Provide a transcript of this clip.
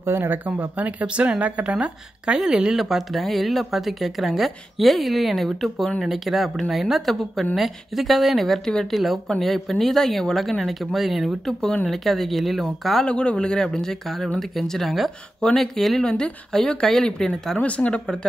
நடக்கும் பார்ப்பேன். எனக்கு எபிசோட் என்ன கேட்டாங்கன்னா, கையில் எழில பார்த்துட்டாங்க. எழில பார்த்து கேட்குறாங்க, ஏன் எழில் என்னை விட்டு போகணும்னு நினைக்கிறா அப்படி நான் என்ன தப்பு பண்ணேன், இதுக்காக தான் என்னை விரட்டி விரட்டி லவ் பண்ணியா, இப்போ நீ தான் என் உலகம் நினைக்கும் போது என்னை விட்டு போகணும்னு நினைக்காதீங்க எழில், உன் காலை கூட விழுகிறேன் அப்படின்னு சொல்லி காலை விழுந்து கெஞ்சுறாங்க. உடனே எழில் வந்து ஐயோ கையில் இப்படி என்னை தர்ம சங்கடப்படுத்த.